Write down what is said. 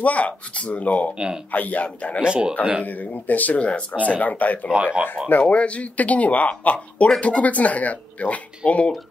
は普通のハイヤーみたいなね、感じで運転してるじゃないですか、セダンタイプので。だから親父的には、あ、俺特別なんやって思っ